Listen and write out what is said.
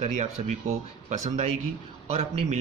आप सभी को पसंद आएगी और अपने।